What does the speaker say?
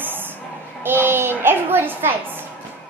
In everybody's face.